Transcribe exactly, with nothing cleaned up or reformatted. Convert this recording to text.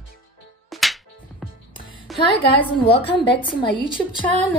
Hi guys, and welcome back to my YouTube channel.